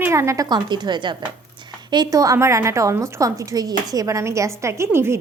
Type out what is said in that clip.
রান্নাটা কমপ্লিট হয়ে যাবে। এই তো আমার রান্নাটা অলমোস্ট কমপ্লিট হয়ে গিয়েছে। এবার আমি গ্যাসটাকে নিভিয়ে।